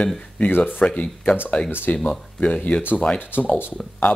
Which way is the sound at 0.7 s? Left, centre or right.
Left.